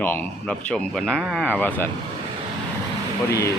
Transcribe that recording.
น้องรับชมกันนะว่าสัน พอดี